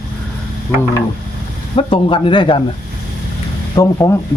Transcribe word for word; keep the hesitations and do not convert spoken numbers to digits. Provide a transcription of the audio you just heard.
อืม มันตรงกันนี่ได้อาจารย์น่ะ ตรงผม